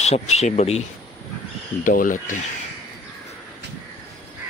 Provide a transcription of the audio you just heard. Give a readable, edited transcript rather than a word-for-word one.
सबसे बड़ी दौलत है।